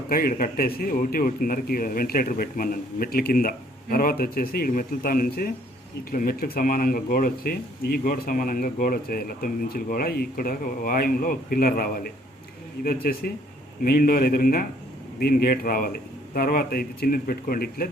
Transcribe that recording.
ఇక్కడ కట్టేసి 1-1.5కి వెంటిలేటర్ పెట్టమన్నాను మెట్ల కింద. తర్వాత వచ్చేసి ఈ మెట్లతో నుంచి ఇట్లా మెట్లకు సమానంగా గోడ వచ్చి ఈ గోడ సమానంగా గోడ వచ్చేయాలి, 9 ఇంచుల గోడ. ఇక్కడ వాయంలో ఒక పిల్లర్ రావాలి. ఇది వచ్చేసి మెయిన్ డోర్ ఎదురుగా దీని గేట్ రావాలి. తర్వాత ఇది చిన్నది పెట్టుకోండి ఇట్లే.